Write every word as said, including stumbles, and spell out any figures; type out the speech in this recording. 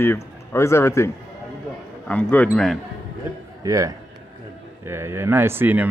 How is everything? How you doing? I'm good, man. Good? Yeah. Good. Yeah, yeah. Nice seeing you.